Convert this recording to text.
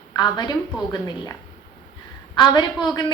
അവരും പോകുന്നില്ല. അവർ പോകുന്നില്ല.